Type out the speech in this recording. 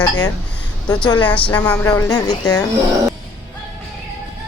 তো চলে আসলাম আমরা ওল্ড নেভিতে।